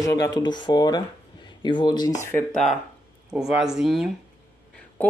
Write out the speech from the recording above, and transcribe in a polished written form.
Jogar tudo fora e vou desinfetar o vasinho.